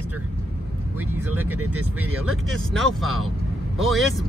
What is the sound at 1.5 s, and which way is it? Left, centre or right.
Speech, right.